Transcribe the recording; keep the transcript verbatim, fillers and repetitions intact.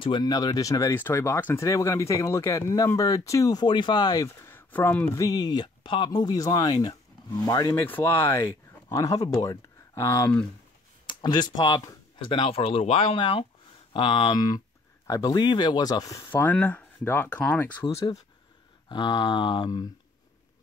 To another edition of Eddie's Toy Box, and today we're gonna be taking a look at number two forty-five from the Pop Movies line, Marty McFly on hoverboard. Um, this pop has been out for a little while now. Um, I believe it was a fun dot com exclusive. Um,